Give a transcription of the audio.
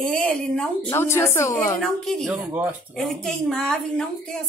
Ele não tinha, Não tinha celular. Ele não queria. Eu não gosto. Ele teimava em não ter.